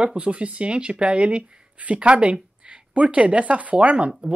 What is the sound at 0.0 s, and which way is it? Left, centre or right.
Speech, right.